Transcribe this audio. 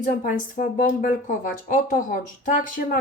Widzą Państwo, bąbelkować. O to chodzi. Tak się ma.